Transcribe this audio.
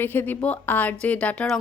রেখে দিব। আর যে ডাটার